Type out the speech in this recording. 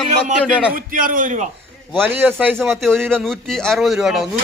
മത്തി ഉണ്ട് കേട്ടോ. 160 രൂപ. വലിയ സൈസ് മത്തി 1 കിലോ 160 രൂപ കേട്ടോ.